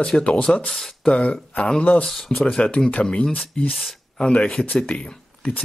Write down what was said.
Dass ihr da seid. Der Anlass unseres heutigen Termins ist eine neue CD. Die